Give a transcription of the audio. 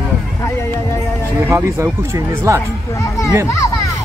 Przyjechali z Ełku, chcieli mnie zlać. Nie ma.